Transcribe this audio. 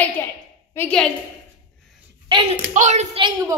It because and all thing.